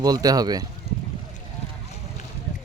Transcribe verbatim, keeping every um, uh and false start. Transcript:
বলতে হবে।